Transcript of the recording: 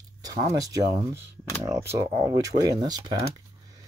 Thomas Jones. And they're also all which way in this pack.